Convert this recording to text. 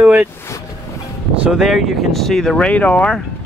Do it. So there you can see the radar.